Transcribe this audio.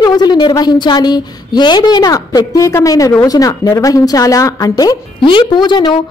రోజులు నిర్వహించాలి? ఏదైనా ప్రత్యేకమైన రోజున నిర్వహించాలా అంటే ఈ పూజను